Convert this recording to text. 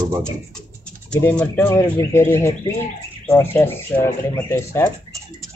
Berbagi. Gede Merta will be very happy process Gede Merta itself.